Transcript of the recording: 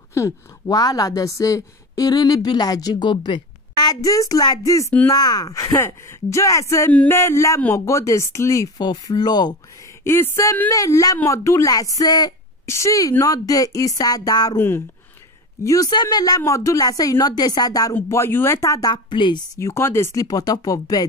Wahala, dem say e really be like jingle bell. Like this, like this now, Joel say make Lemon go dey sleep for floor. E say make Lemon do like say she no dey inside that room. You say make Lemon do like say you no dey inside that room, but you enter that place, you come dey sleep on top of bed.